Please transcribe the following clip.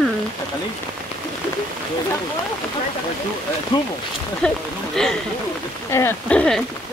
Chacalín. El zumo.